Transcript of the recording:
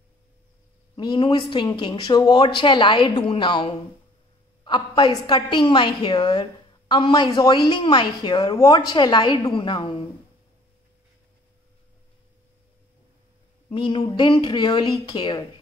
Meenu is thinking, so what shall I do now? Appa is cutting my hair. Amma is oiling my hair. What shall I do now? Meenu didn't really care.